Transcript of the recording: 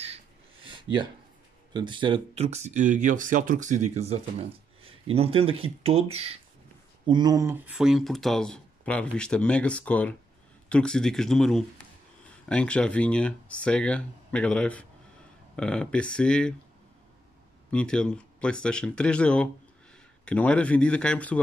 Yeah. Portanto, isto era truques, guia oficial truques e dicas, exatamente. E não tendo aqui todos, o nome foi importado para a revista Megascore, Truques e Dicas número 1, em que já vinha Sega, Mega Drive, PC, Nintendo, PlayStation 3DO, que não era vendida cá em Portugal.